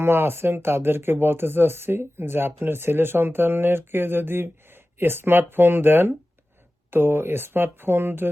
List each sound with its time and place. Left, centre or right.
0.0 s speech: right